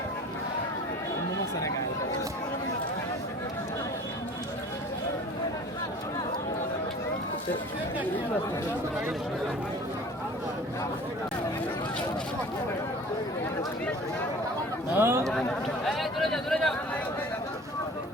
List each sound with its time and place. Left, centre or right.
14.9 s speech: right
15.3 s a man's voice: centre